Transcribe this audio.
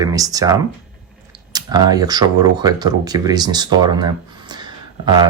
Місця. Якщо ви рухаєте руки в різні сторони.